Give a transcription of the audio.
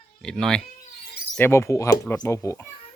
นิดหน่อย แต่บ่ผุครับรถบ่ผุ